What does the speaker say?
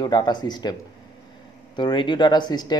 Data system. তো radio data system.